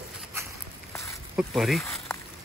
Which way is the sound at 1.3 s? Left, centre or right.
Centre.